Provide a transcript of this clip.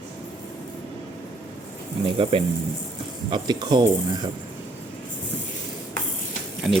อันนี้ก็เป็น optical นะครับ อันนี้